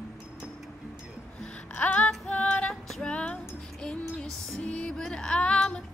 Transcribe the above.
I thought I'd drown in your sea, but I'm a